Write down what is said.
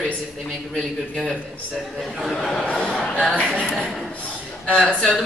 If they make a really good go of it. So so at the